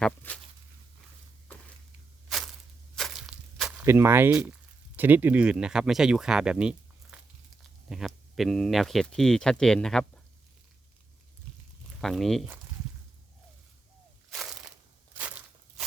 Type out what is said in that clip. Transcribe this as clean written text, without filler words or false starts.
ครับ เป็นไม้ ชนิดอื่นๆนะครับ ไม่ใช่ยูคาแบบนี้ นะครับ เป็นแนวเขตที่ชัดเจนนะครับ ฝั่งนี้